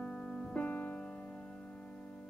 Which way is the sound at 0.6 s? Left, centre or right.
Left.